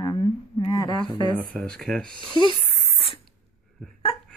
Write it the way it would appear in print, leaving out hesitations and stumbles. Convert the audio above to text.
We had our first kiss. Kiss.